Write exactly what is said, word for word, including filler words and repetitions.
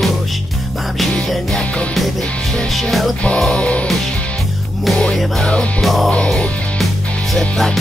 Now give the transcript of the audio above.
Mám žízeň, jako kdybych přešel poušť. Můj velbloud chce tak.